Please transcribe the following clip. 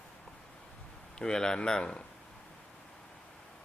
เวลานั่ง